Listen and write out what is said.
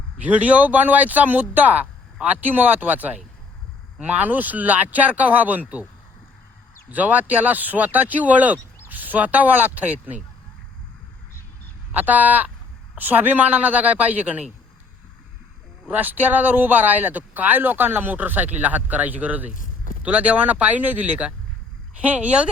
Video बनवायचा मुद्दा अतिमहत्वाचा आहे. माणूस लाचार कव्हा बनतो? जेव्हा त्याला स्वतःची ओळख स्वतः ओळखता येत नाही. आता स्वाभिमानानं जगाय पाहिजे का नाही? रस्त्याला जर उभा राहिला तर काय लोकांना मोटरसायकलीला हात करायची गरज आहे? तुला देवानं पाय नाही दिले का? हे येऊ दे.